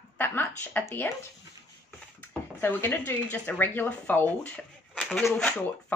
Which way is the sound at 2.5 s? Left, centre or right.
Left.